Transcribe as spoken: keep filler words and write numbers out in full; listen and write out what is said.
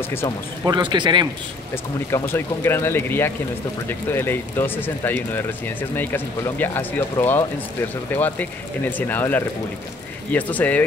Los que somos. Por los que seremos. Les comunicamos hoy con gran alegría que nuestro proyecto de ley doscientos sesenta y uno de residencias médicas en Colombia ha sido aprobado en su tercer debate en el Senado de la República. Y esto se debe